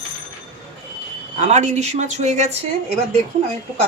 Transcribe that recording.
আমার ইলিশ মাছ হয়ে গেছে। এবার দেখুন আমি একটু।